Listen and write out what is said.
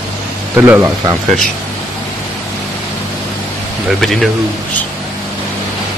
They look like clownfish. Nobody knows.